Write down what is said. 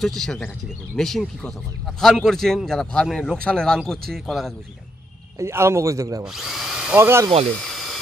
হচ্ছে সেটা দেখাচ্ছি। দেখুন মেশিন কি কথা বলে। ফার্ম করছেন যারা, ফার্মে লোকসানে রান করছে, কলা গাছ বসিয়ে দেন। এই আরম্ভ করেছে দেখুন একবার। অগার বলে।